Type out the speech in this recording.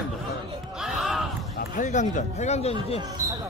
아, 8강전. 8강전이지?